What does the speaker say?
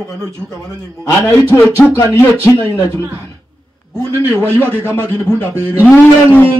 Iluongo ni Ojuka, mano nying Anaitwa Ojuka, ni hiyo jina inajulikana. Bundni waywage kama gin bund abiriyo. Hiyo ni.